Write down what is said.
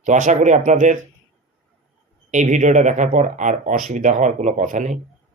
তো আশা করি আপনাদের এই ভিডিওটা দেখার পর আর অসুবিধা হওয়ার কোনো কথা নেই।